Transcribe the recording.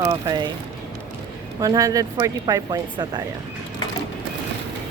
Okay. 145 points na tayo.